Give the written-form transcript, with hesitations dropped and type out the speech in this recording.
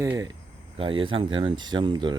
피해가 예상되는 지점들.